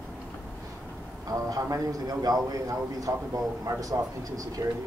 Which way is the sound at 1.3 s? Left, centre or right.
Right.